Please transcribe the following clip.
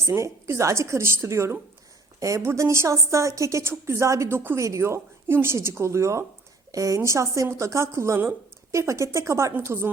Hepsini güzelce karıştırıyorum. Burada nişasta keke çok güzel bir doku veriyor. Yumuşacık oluyor. Nişastayı mutlaka kullanın. Bir pakette kabartma tozum.